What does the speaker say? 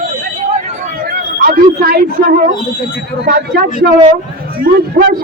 আবু সাইদ সহ, সাজ্জাদ সহ, মুগ্ধ।